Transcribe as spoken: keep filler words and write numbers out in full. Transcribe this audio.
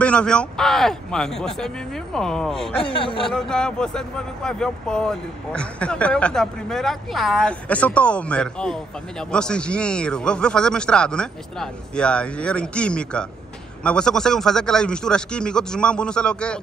Bem no avião? Ai, mano, você me mimou. Você falou, não, você não vai vir com o avião podre, pô. Não, eu da primeira classe. Esse é o Tomer. Oh, família boa. Nosso engenheiro. Vai fazer mestrado, né? Mestrado. Yeah, engenheiro em química. Mas você consegue fazer aquelas misturas químicas, outros mambos, não sei lá o quê.